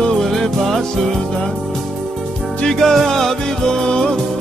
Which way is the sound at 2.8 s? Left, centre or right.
Centre.